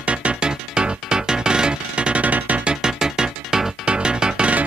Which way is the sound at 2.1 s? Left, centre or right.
Right.